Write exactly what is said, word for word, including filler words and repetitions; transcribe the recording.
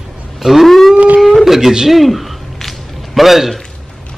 Ooh, look at you. Malaysia.